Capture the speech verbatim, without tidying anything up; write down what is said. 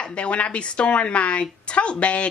That when I be storing my tote bag,